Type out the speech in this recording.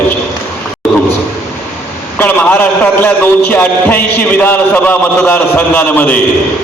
तुमचं, कारण महाराष्ट्रातल्या 288 विधानसभा मतदारसंघांमध्ये.